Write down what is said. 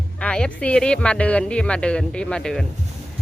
FC รีบมาเดินรีบมาเดินรีบมาเดิน